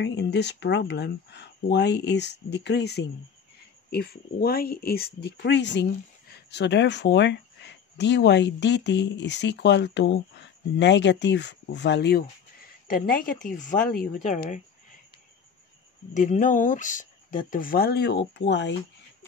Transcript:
In this problem, y is decreasing. If y is decreasing, so therefore dy dt is equal to negative value. The negative value there denotes that the value of y